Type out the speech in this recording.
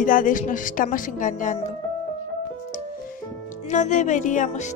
Nos estamos engañando. No deberíamos.